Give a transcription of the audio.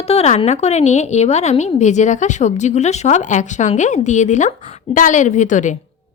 তো রান্না করে নিয়ে এবার আমি ভেজে রাখা সবজিগুলো সব একসঙ্গে দিয়ে দিলাম ডালের ভেতরে।